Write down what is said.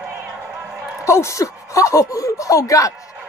Oh, shoot. Oh, God.